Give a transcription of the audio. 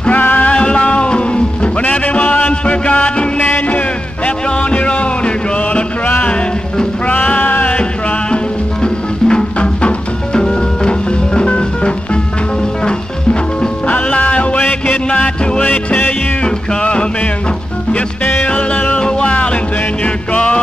Cry alone when everyone's forgotten and you're left on your own. You're gonna cry, cry, cry. I lie awake at night to wait till you come in. You stay a little while and then you're gone.